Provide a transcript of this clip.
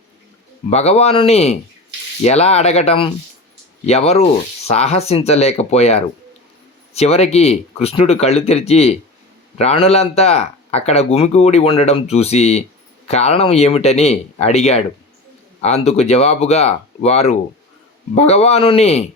భగవానుని ఎలా అడగటం ఎవరూ సాహసించలేకపోయారు. చివరికి కృష్ణుడు కళ్ళు తెరిచి రాణులంతా అక్కడ గుమికూడి ఉండడం చూసి కారణం ఏమిటని అడిగాడు. అందుకు జవాబుగా వారు భగవానుని.